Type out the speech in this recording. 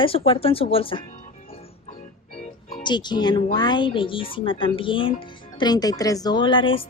De su cuarto en su bolsa. DKNY, bellísima también, 33 dólares.